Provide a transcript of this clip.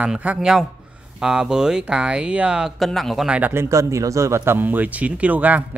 Khác nhau. Với cái cân nặng của con này đặt lên cân thì nó rơi vào tầm 19 kg.